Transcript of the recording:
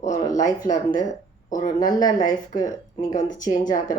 ஒரு லைஃப்லேருந்து ஒரு நல்ல லைஃப்க்கு நீங்கள் வந்து சேஞ்ச் ஆகிற.